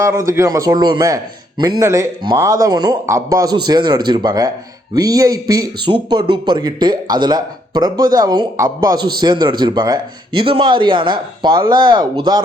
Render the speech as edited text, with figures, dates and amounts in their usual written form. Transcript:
உதாரணத்துக்கு நம்ம சொல்லுவோமே, மின்னலே மாதவனும் அப்பாஸும் சேர்ந்து நடிச்சிருப்பாங்க. VIP super duper hit, அதில் பிரபுதேவாவும் அப்பாஸும் சேர்ந்து நடிச்சிருப்பாங்க. இது மாதிரியான பல உதாரண.